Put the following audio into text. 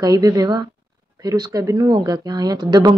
गई बेबे वा। फिर उसका भी नू हो गया कि हाँ, या तो दबंग।